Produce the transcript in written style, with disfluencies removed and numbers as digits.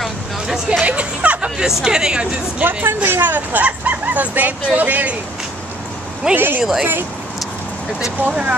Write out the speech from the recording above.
No, I'm just kidding. I'm just kidding. I'm just kidding. What time do you have a class? Because they 12:30. We can be late. If they pull her out.